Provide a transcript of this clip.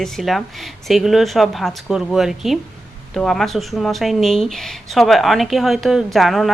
ছিলাম, সেগুলো সব ভাঁজ করবো আর কি। তো আমার শ্বশুরমশাই নেই, সবাই অনেকে হয়তো জানো না।